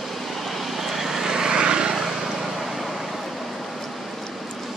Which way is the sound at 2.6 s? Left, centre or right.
Centre.